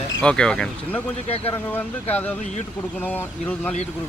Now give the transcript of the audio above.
Okay okay. சின்ன குஞ்சு கேட்குறவங்க வந்து அதை வந்து ஈட்டு கொடுக்கணும், 20 நாள் ஈட்டு கொடுக்கணும்.